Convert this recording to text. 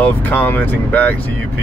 Love commenting back to you people.